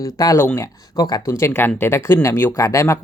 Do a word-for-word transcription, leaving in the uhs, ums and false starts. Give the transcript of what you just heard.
ถ้าลงเนี่ยก็ขาดทุนเช่นกัน แต่ถ้าขึ้นเนี่ยมีโอกาสได้มาก